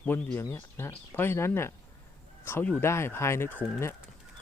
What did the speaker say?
วนอยู่อย่างเงี้ยนะเพราะฉะนั้นเนี่ย เขาอยู่ได้ภายในถุงเนี่ย